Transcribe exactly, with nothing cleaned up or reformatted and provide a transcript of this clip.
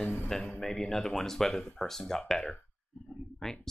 And then maybe another one is whether the person got better, right?